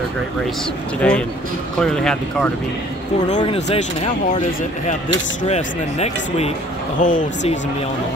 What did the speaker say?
A great race today and clearly had the car to beat. For an organization, how hard is it to have this stress and then next week the whole season be on the line?